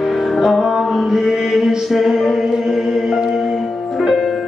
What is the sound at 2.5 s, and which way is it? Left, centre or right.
Chant, centre.